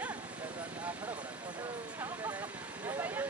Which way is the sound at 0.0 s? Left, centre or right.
Centre.